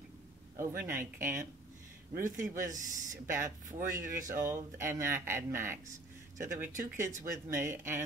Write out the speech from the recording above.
Overnight camp. Ruthie was about 4 years old, and I had Max. So there were two kids with me, and